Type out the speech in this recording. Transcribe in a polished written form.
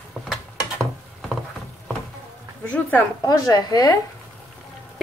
Wrzucam orzechy.